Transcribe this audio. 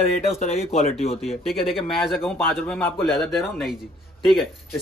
Rate है उस तरह की क्वालिटी होती है, ठीक है। देखिए मैं ऐसा कहूँ 5 रुपए में आपको लेदर दे रहा हूँ, नहीं जी, ठीक है।